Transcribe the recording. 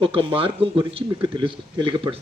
ఒక మార్గం గురించి మీకు తెలియపరుస్తాను.